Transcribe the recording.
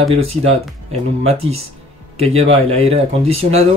Velocidad en un Matiz que lleva el aire acondicionado.